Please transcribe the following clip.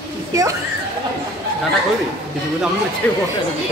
কেউ। টাটা করে কিছু বলে আমি।